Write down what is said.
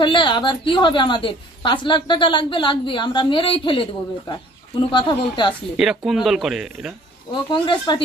ফেললে আবার কি হবে আমাদের? 5 লাখ টাকা লাগবে, লাগবে, আমরা মেরেই ফেলে দেবো বেকার কোনো কথা বলতে আসলে। এরা কোন দল করে এরা? ও কংগ্রেস পার্টি।